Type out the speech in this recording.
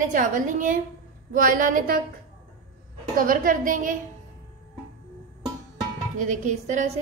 चावल लिए हैं, बॉयल आने तक कवर कर देंगे। ये देखिए इस तरह से।